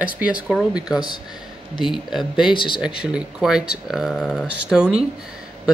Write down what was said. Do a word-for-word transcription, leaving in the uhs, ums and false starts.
S P S coral because the uh, base is actually quite uh, stony. But